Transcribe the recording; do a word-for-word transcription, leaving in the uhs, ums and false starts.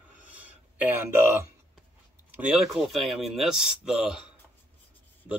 And, uh, the other cool thing, I mean, this, the, the